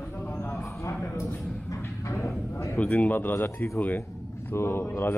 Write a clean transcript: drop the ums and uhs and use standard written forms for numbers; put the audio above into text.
कुछ दिन बाद राजा ठीक हो गए, तो राजा।